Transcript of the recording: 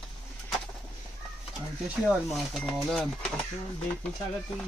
وۄنۍ کیٛاہ چھِ حال مارکیٹ والٮ۪ن؟ بیٚیہِ کُنہِ اگر تُہۍ۔